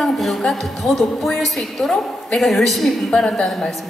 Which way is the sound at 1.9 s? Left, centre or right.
Centre.